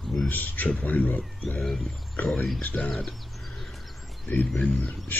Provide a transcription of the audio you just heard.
Was Trev Weinrott, colleague's dad. He'd been